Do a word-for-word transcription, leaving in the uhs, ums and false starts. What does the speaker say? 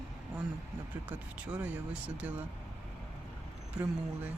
Он, наприклад, вчора я висадила примули.